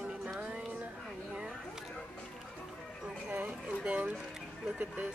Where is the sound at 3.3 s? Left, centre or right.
Right.